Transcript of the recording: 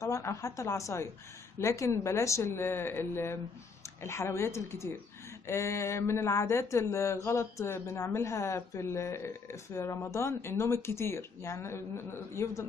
طبعا، أو حتى العصاير، لكن بلاش الحلويات الكتير. من العادات الغلط بنعملها في رمضان النوم الكتير، يعني يفضل.